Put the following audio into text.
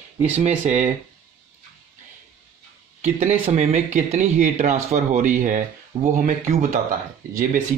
इसमें से कितने समय में कितनी हीट ट्रांसफ़र हो रही है वो हमें क्यू बताता है। ये बेसिक।